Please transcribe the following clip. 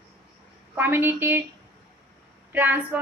Community transfer.